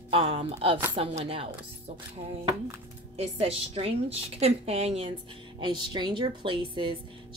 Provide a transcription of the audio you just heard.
of someone else, okay? It says strange companions and stranger places.